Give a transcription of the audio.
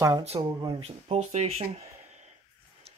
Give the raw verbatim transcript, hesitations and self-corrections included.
Silent, so we'll go over to the pull station.